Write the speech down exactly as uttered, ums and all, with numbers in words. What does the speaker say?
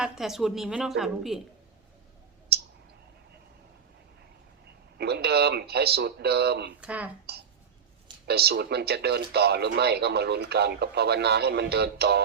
แต่สูตรนี้ไหมเนาะค่ะหลวงพี่ เหมือนเดิมใช้สูตรเดิม ค่ะ แต่สูตรมันจะเดินต่อหรือไม่ก็มาลุ้นกันก็ภาวนาให้มันเดินต่อ